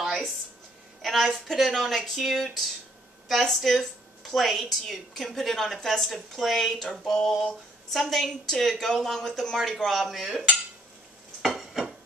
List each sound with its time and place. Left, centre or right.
0.0 s a sound: centre
1.0 s a woman's voice: centre
11.4 s dishes: centre